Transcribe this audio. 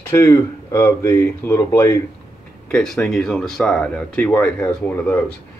Two of the little blade catch thingies on the side. Now, Twite has one of those.